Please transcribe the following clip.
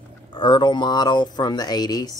Ertl model from the 80s.